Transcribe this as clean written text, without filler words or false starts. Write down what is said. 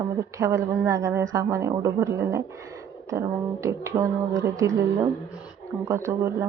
ठेवायला पण जागा नाही, सामान एवढं भरलेलं आहे. तर मग ते ठेवून वगैरे दिलेलं. मग.